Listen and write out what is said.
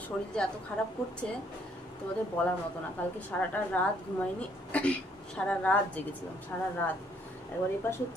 শরীর যে এত খারাপ করছে তোমাদের বলার মতো না। কালকে সারাটা রাত ঘুমাইনি, সারা রাত জেগেছিলাম, সারা রাত। একবার এপাশ হচ্ছে।